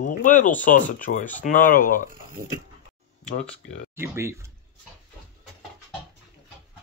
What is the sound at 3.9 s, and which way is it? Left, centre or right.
Speech, centre.